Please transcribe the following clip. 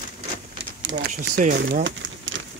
But I shall see on that.